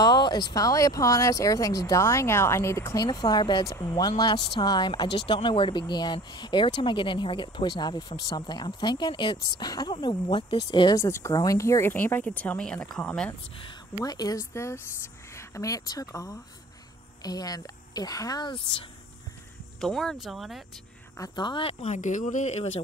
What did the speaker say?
Fall is finally upon us. Everything's dying out. I need to clean the flower beds one last time. I just don't know where to begin. Every time I get in here, I get poison ivy from something. I'm thinking it's, I don't know what this is that's growing here. If anybody could tell me in the comments, what is this? I mean, it took off and it has thorns on it. I thought when I Googled it, it was a